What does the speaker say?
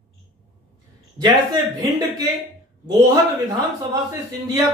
जैसे भिंड के गोहद विधानसभा से सिंधिया